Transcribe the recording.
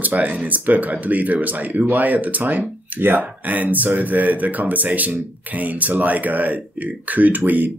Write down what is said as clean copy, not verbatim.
About in his book, I believe it was like Uwai at the time. Yeah. And so the conversation came to Liger, could we